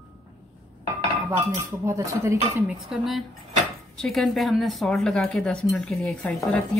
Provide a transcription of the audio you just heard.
अब आपने इसको बहुत अच्छे तरीके से मिक्स करना है। चिकन पे हमने सॉल्ट लगा के 10 मिनट के लिए एक साइड पर रख दिया।